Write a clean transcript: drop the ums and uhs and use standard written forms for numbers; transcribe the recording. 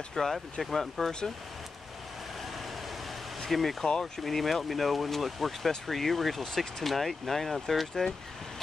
Drive and check them out in person. Just give me a call or shoot me an email. Let me know when it works best for you. We're here till 6 tonight, 9 on Thursday.